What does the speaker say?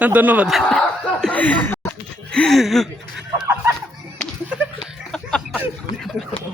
ধন্যবাদ।